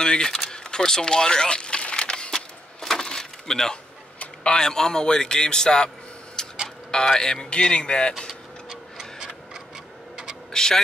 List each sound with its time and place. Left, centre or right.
0.0 s speech: centre
0.5 s a sound: centre
2.3 s a sound: centre
4.4 s a man's voice: centre
6.4 s tick-tock: centre
6.9 s speech: centre
8.6 s clock: centre
10.5 s speech: centre